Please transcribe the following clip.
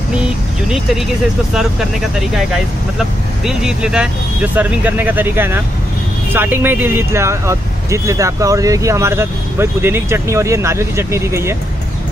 इतनी यूनिक तरीके से इसको सर्व करने का तरीका है गाइस, मतलब दिल जीत लेता है जो सर्विंग करने का तरीका है ना, स्टार्टिंग में ही दिल जीत लेता है आपका। और ये देखिए हमारे साथ वही पुदीने की चटनी और ये नारियल की चटनी दी गई है।